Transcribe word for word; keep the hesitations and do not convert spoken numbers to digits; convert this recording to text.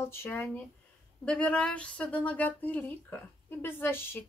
Молчание добираешься до наготы лика и беззащитного.